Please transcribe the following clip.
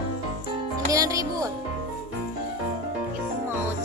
9.000. Kita mau.